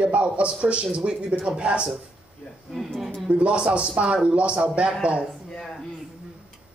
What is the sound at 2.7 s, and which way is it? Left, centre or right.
Speech, centre.